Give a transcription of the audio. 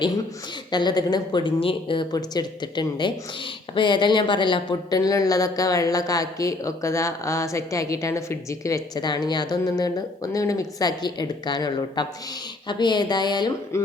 നല്ലതിങ്ങനെ പൊടിച്ചെടുത്തിട്ടുണ്ട്. അപ്പോൾ ഏതായാലും ഞാൻ പറഞ്ഞല്ലോ, പുട്ടിനുള്ളതൊക്കെ വെള്ളമൊക്കെ ആക്കി ഒക്കെ സെറ്റാക്കിയിട്ടാണ് ഫ്രിഡ്ജിക്ക് വെച്ചതാണ്. ഞാൻ അതൊന്നൊന്നുകൊണ്ട് മിക്സാക്കി എടുക്കാനുള്ളൂ കേട്ടോ. അപ്പോൾ ഏതായാലും.